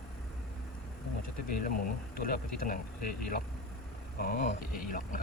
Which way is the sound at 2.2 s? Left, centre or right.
Left.